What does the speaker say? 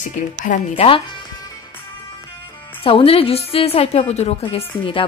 시길 바랍니다. 자, 오늘의 뉴스 살펴보도록 하겠습니다.